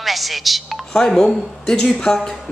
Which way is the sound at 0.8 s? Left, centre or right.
Centre.